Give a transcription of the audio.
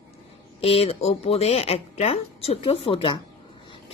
এর ওপরে একটা ছোট ফোঁটা।